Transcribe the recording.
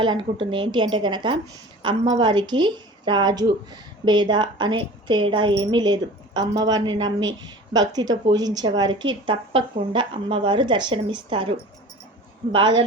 అనుకుంటుంది ఏంటి అంటే కనుక అమ్మవారికి రాజు భేద అనే తేడా ఏమీ లేదు. అమ్మవారిని నమ్మి భక్తితో పూజించే వారికి తప్పకుండా అమ్మవారు దర్శనమిస్తారు. బాధ.